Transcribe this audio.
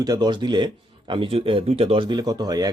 দুইটা 10 দিলে, আমি দুইটা 10 দিলে কত হয়?